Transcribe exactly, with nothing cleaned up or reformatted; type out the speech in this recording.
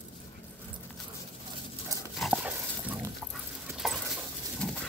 (no speech)